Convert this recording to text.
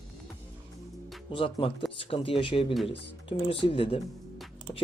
Uzatmakta sıkıntı yaşayabiliriz. Tümünü sil dedim.